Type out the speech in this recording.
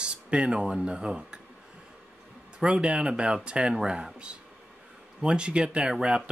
Spin on the hook. Throw down about 10 wraps. Once you get that wrapped